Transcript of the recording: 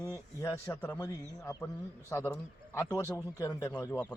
ह्या क्षेत्रामध्ये आपण साधारण 8 वर्षापासून कॅरन टेक्नॉलॉजी वापर.